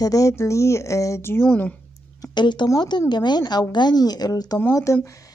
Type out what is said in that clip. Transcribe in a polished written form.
سداد لديونه. الطماطم كمان أو جني الطماطم.